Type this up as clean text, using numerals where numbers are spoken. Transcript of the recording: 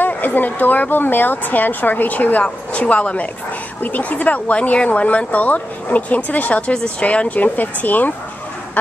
Is an adorable male tan shorthair Chihuahua mix. We think he's about 1 year and 1 month old, and he came to the shelter as a stray on June 15th.